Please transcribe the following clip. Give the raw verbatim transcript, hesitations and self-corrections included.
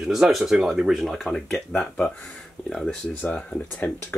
There's no such thing like the original, I kind of get that, but you know, this is uh, an attempt to go.